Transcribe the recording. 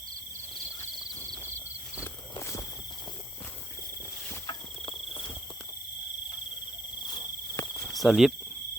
สลิด